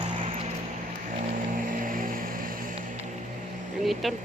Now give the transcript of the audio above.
อันนี้ต้น